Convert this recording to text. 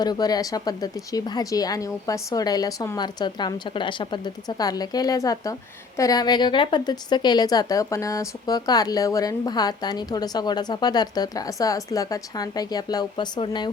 बरोबर अशा पद्धतीची भाजी आणि उपास सोडायला सोमवारचं तर आमच्याकडे अशा पद्धतीचं कारलं केलं जातं. तर वेगवेगळ्या पद्धतीचं केलं जातं, पण सुकं कारलं, वरण भात आणि थोडासा गोडाचा पदार्थ, तर असं असलं का छानपैकी आपला उपवास सोडणं.